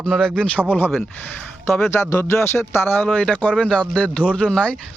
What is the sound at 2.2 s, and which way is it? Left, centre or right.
Speech, left.